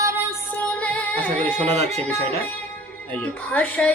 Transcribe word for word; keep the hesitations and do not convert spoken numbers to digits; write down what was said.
আশা করি শোনা যাচ্ছে বিষয়টা। এই যে।